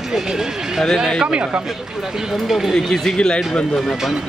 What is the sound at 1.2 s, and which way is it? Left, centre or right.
Speech, right.